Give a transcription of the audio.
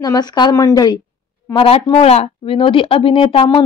नमस्कार मंडळी, मराठमोळा विनोदी अभिनेता म्हणून.